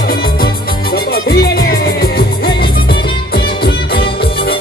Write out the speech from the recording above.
Zapatíale. Hey.